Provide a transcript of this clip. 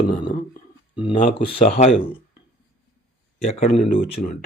నాకు సహాయం ఎక్కడి నుండి వచ్చును?